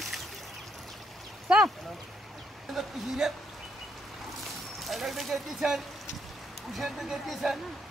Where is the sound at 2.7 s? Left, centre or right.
Centre.